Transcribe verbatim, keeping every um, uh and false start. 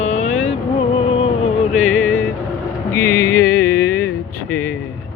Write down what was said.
ভরে গিয়েছে।